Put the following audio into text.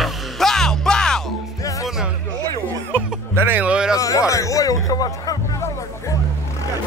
Bow, bow. Oil. That ain't oil, that's water. Like oil come out.